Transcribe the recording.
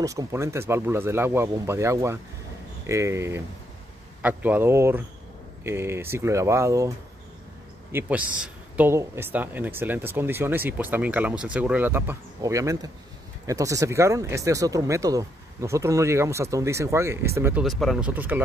Los componentes, válvulas del agua, bomba de agua, actuador, ciclo de lavado, y pues todo está en excelentes condiciones. Y pues también calamos el seguro de la tapa, obviamente. Entonces, ¿se fijaron? Este es otro método. Nosotros no llegamos hasta donde dice enjuague. Este método es para nosotros calar.